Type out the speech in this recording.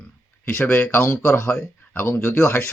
হিসেবে কাউন্ট করা হয় এবং যদিও হাস্য।